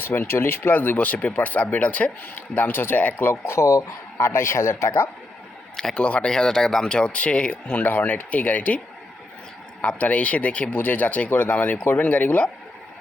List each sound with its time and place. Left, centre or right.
0.1 s speech: left
2.6 s speech: left
3.4 s speech: left
5.7 s speech: centre
6.0 s speech: left
7.9 s speech: left
9.8 s speech: left
10.7 s speech: left